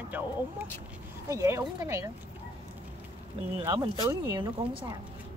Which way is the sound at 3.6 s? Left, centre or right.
Centre.